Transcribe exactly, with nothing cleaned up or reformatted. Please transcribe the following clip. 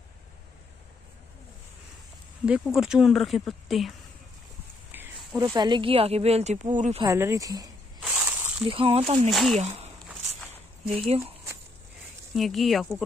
देखो कर चून रखे पत्ते। और पहले घिया की बेल थी, पूरी फैल रही थी। दिखावा तुमने घिया, देखियो ये घिया को।